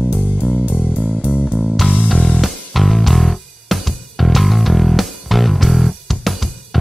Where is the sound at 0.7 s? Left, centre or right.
Right.